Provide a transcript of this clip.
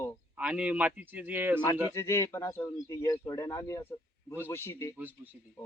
आणि मातीचे जे समजा मातीचे जे पण असं ते हे सोड्यानं आम्ही असं भुसभुशीत आहे. भुसभुशीत आहे.